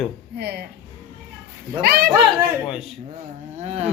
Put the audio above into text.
হ্যাঁ। বয়স।